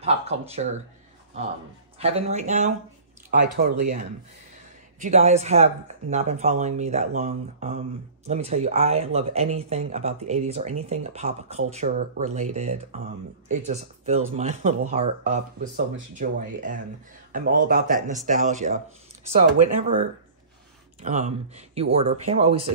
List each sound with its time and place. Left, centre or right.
0.0 s speech: centre
2.0 s speech: centre
5.0 s speech: right
19.8 s speech: right